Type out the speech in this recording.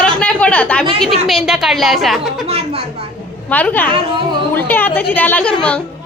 फरक नाही पडत. आम्ही किती मेहंद्या काढल्या अशा. मारू का? उलट्या हाताची द्या लागल मग.